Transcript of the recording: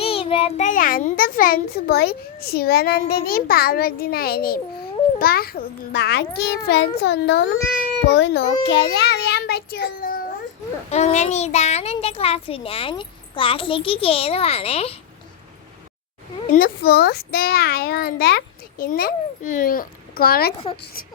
ഇവിടുത്തെ രണ്ട് ഫ്രണ്ട്സ് പോയി, ശിവനന്ദിനിയും പാർവതി നയനയും. ഇപ്പം ബാക്കി ഫ്രണ്ട്സ് ഉണ്ടോന്ന് പോയി നോക്കിയാലേ അറിയാൻ പറ്റുള്ളൂ. അങ്ങനെ ഇതാണ് എന്റെ ക്ലാസ്. ഞാൻ ക്ലാസ്സിലേക്ക് കയറുവാണേ. ഇന്ന് ഫസ്റ്റ് ഡേ ആയതുകൊണ്ട് ഇന്ന് കുറച്ച്.